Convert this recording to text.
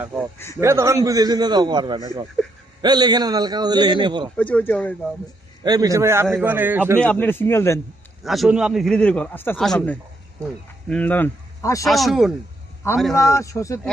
এ তখন বুঝেছি না, তখন পারবে না। এই লিখে নাও, নাহলে কাগজে লিখে নিয়ে পড়ো। ওই যে, হবে। এই মিস্টার ভাই, আপনি কোন? আপনি সিগন্যাল দেন। আসুন, আপনি ধীরে ধীরে কর, আস্তে আস্তে আপনি। দাঁড়ান। আসুন আমরা সচেতন।